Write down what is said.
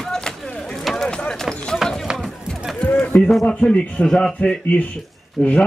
I zobaczyli Krzyżacy, iż